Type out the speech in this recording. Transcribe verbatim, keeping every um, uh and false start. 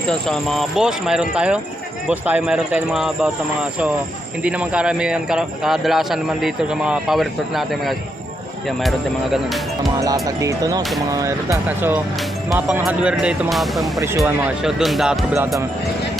Dito sa mga boss, mayroon tayo. Boss tayo, mayroon tayo mga about ng mga, so hindi naman karamihan, kar- kadalasan naman dito sa mga power tools natin mga guys. Yan, mayroon tayong mga ganun. Mga latag dito, no, sa mga mayroon tayo. So mga pang hardware dito, mga pang presyuhan mga, so doon dato dato.